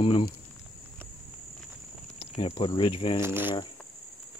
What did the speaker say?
Aluminum. I'm gonna put a ridge vent in there.